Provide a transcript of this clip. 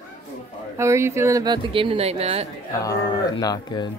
How are you feeling about the game tonight, Matt? Not good.